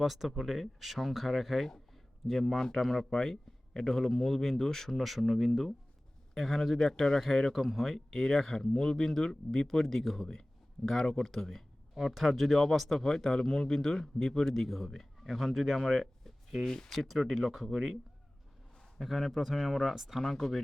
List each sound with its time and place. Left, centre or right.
0.0 s speech: centre
11.9 s speech: centre
16.6 s speech: centre
17.3 s speech: centre
18.9 s speech: centre
20.2 s speech: centre